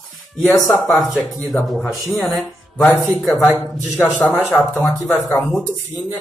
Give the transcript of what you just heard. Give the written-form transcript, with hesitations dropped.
E essa parte aqui da borrachinha, né, vai desgastar mais rápido. Então aqui vai ficar muito fina.